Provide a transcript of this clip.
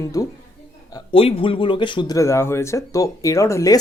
কিন্তু ওই ভুলগুলোকে শুধরে দেওয়া হয়েছে। তো এরর লেস।